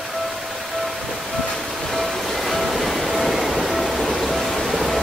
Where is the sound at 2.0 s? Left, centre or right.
Centre.